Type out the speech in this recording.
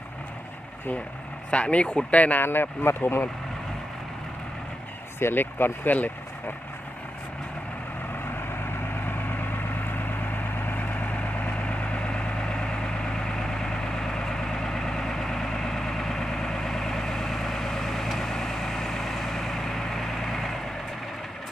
เนี่ยสระนี้ขุดได้นานแล้วครับมาถมกัน เสียเล็กก่อนเพื่อนเลยอ่ะ